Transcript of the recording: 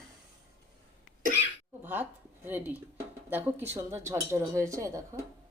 ভাত রেডি। দেখো কি সুন্দর ঝরঝরে হয়েছে, দেখো।